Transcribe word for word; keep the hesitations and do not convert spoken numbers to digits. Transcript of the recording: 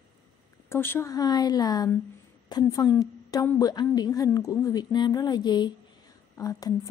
Câu số hai là thành phần trong bữa ăn điển hình của người Việt Nam đó là gì? À, thành.